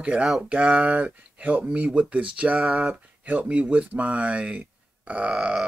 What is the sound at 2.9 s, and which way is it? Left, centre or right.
Speech, right.